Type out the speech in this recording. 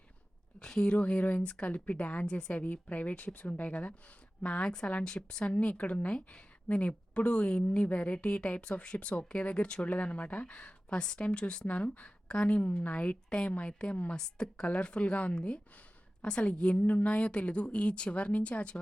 Hero heroines కలిపి dance చేసేవి, private ships ఉంటాయి కదా, మ్యాక్స్ అలాంటి షిప్స్ అన్నీ ఇక్కడ ఉన్నాయి. నేను ఎప్పుడు ఇన్ని variety types of ships ఒకే దగ్గర చూడలేదన్నమాట. ఫస్ట్ టైం చూస్తున్నాను. కానీ నైట్ టైం అయితే మస్తు కలర్ఫుల్గా ఉంది. అసలు ఎన్ని ఉన్నాయో తెలీదు. ఈ చివరి నుంచి ఆ చివరి.